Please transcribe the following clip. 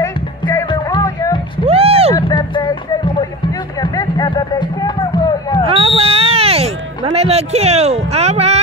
Jalen Williams. Woo! FFA, Jalen Williams Jr., Miss FFA, Cameron Williams. All right. Now they look cute. All right.